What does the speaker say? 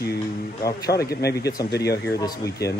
I'll try to maybe get some video here this weekend.